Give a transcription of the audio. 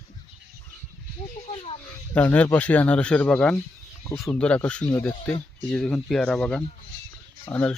দাঁড়ানোর পাশে আনারসের বাগান, খুব সুন্দর আকর্ষণীয় দেখতে। এই যে দেখুন পেয়ারা বাগান, আনারস।